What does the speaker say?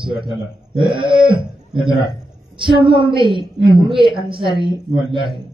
Siga t'a la. Ɛdara. Caman bɛ yen, olu ye ansari ye. Walahi.